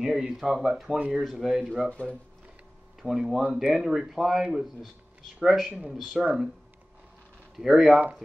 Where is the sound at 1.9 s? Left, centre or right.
Centre.